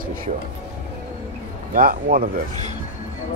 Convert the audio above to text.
For sure. Not one of them.